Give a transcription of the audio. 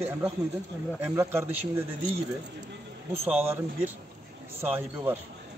Emrah mıydı? Emrah. Emrah kardeşim de dediği gibi bu sahaların bir sahibi var.